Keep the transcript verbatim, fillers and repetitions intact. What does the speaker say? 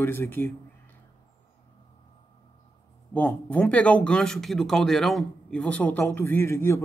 Aqui. Bom, vamos pegar o gancho aqui do caldeirão e vou soltar outro vídeo aqui.